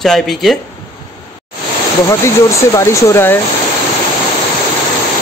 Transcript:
चाय पी के। बहुत ही ज़ोर से बारिश हो रहा है।